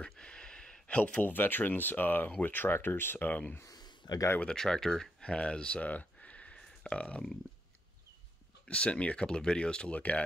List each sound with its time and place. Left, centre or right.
0.2 s a sound: centre
0.8 s speech: left
3.3 s speech: left
3.6 s a sound: left
4.4 s speech: centre
8.6 s speech: left